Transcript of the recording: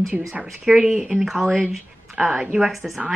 Into cybersecurity in college, UX design.